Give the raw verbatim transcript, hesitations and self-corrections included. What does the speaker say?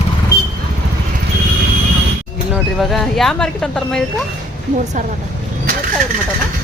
ಇಲ್ಲಿ ನೋಡ್ರಿ, ಇವಾಗ ಯಾವ ಮಾರ್ಕೆಟ್ ಅಂತಾರಮ್ಮ ಇದಕ್ಕೆ? ಮೂರು ಸಾವಿರ. ಮೂರು ಸಾವಿರ ಮಟನ.